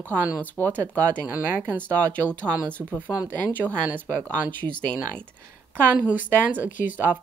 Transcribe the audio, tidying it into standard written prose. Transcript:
Khan was spotted guarding American star Joe Thomas, who performed in Johannesburg on Tuesday night. Khan, who stands accused of